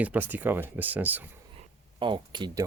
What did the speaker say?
Plastikowy, bez sensu. Okidoki.